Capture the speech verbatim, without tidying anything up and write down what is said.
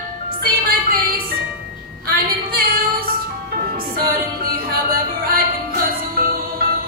See my face, I'm enthused. Suddenly, however, I've been puzzled.